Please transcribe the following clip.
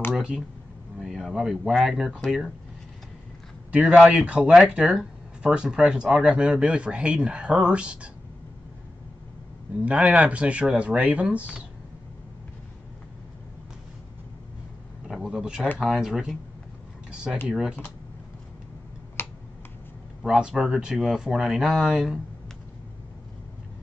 Rookie. A Bobby Wagner clear. Dear Valued Collector. First Impressions autograph memorabilia for Hayden Hurst. 99% sure that's Ravens. But I will double check. Hines rookie. Gesicki rookie. Roethlisberger to 499.